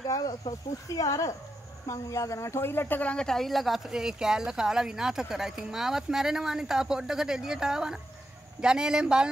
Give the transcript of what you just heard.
ගාව කුස්සිය අර මං උයාගෙන ටොයිලට් එක ළඟට ඇවිල්ලා ගස් ඒ කෑල්ල කාලා විනාශ කරා. ඉතින් මාවත් මැරෙනවානේ තව පොඩ්ඩකට එළියට ආවනම්. ජනේලෙන් බලන.